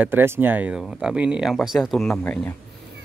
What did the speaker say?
Headrestnya itu. Tapi ini yang pasti 16 kayaknya.